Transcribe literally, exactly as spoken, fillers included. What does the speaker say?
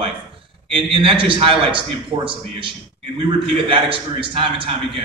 Life. And, and that just highlights the importance of the issue. And we repeated that experience time and time again.